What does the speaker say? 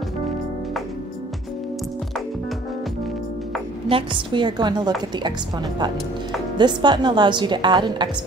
Next, we are going to look at the exponent button. This button allows you to add an